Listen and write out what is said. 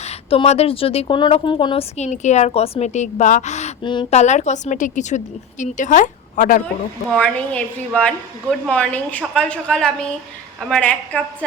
তোমাদের যদি কোনো রকম কোনো skin care, cosmetic বা কালার কসমেটিক কিছু কিনতে হয়, অর্ডার করো। Morning everyone, good morning. সকাল সকাল আমি আমার এক কাপ।